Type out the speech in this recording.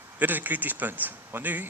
Dit is een kritisch punt, want nu